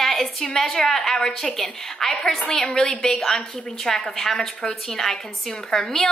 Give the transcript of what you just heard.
That is to measure out our chicken. I personally am really big on keeping track of how much protein I consume per meal.